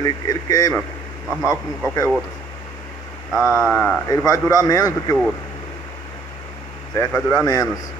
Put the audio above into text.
Ele queima, normal como qualquer outro. Ele vai durar menos do que o outro, certo? Vai durar menos.